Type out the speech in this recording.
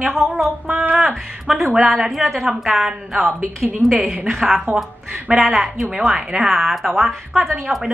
ในห้องรกมาก มันถึงเวลาแล้วที่เราจะทำการBig Cleaning Day นะคะเพราะว่าไม่ได้แล้วอยู่ไม่ไหวนะคะ แต่ว่าก็อาจจะมีออกไป